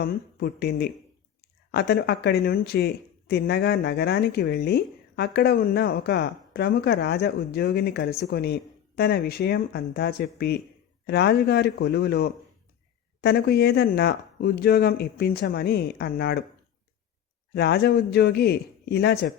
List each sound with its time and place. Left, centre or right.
0.0 s speech: left
17.5 s a man's voice: left